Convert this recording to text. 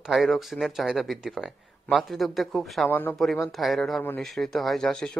থাইরক্সিনের চাহিদা বৃদ্ধি পায়। মাতৃদুগ্ধে খুব সামান্য পরিমাণ থাইরয়েড হরমোন নিঃসৃত হয়, যা শিশু।